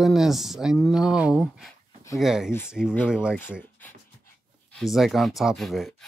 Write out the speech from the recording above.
Goodness, I know. Look at that. He really likes it. He's like on top of it.